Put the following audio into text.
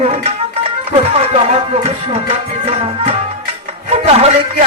কোথাও তো আমার প্রভু সন্ধান পেত না। তাহলে কি?